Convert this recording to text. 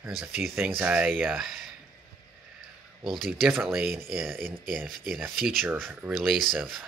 There's a few things I will do differently in a future release of